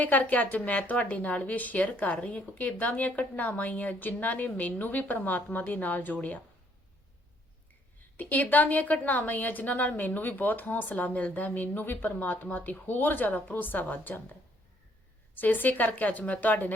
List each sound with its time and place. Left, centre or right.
0.0 s a woman's voice: left
8.1 s a woman's voice: left
15.4 s a woman's voice: left